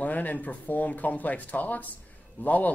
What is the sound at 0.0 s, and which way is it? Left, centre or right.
Speech, left.